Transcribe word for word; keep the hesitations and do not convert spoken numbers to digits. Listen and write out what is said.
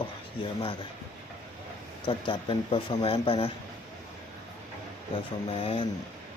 เยอะมากเลย ก็จัดเป็น performance ไปนะ performance.